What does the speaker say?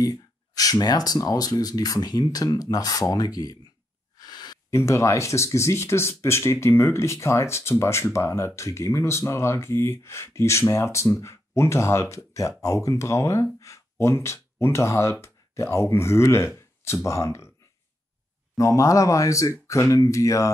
Die Schmerzen auslösen, die von hinten nach vorne gehen. Im Bereich des Gesichtes besteht die Möglichkeit, zum Beispiel bei einer Trigeminusneuralgie, die Schmerzen unterhalb der Augenbraue und unterhalb der Augenhöhle zu behandeln. Normalerweise können wir